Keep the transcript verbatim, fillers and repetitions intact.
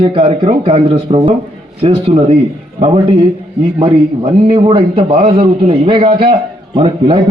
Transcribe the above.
కార్యక్రమం కాంగ్రెస్ ప్రభుత్వం చేస్తున్నది. కాబట్టి ఈ మరి ఇవన్నీ కూడా ఇంత బాగా జరుగుతున్నాయి. ఇవే కాక మనకు పిలాయి.